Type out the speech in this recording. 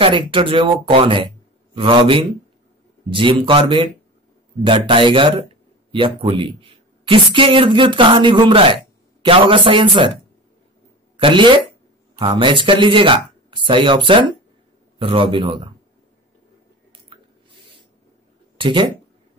Character जो है वो कौन है? Robin, Jim Corbett, the tiger या कुली? किसके इर्द गिर्द कहानी घूम रहा है? क्या होगा सही आंसर? कर लिए? हाँ, मैच कर लीजिएगा। सही ऑप्शन रॉबिन होगा। ठीक है।